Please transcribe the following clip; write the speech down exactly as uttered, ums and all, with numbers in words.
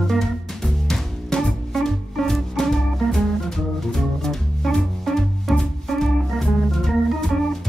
(no speech)